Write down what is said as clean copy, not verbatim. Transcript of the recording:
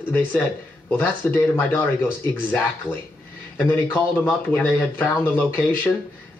They said, well, that's the date of my daughter. He goes, exactly. And then he called them up when they had found the location.